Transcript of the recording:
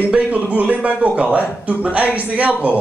In Beek de Boer Limburg ook al, hè? Toen ik mijn eigenste geld wou.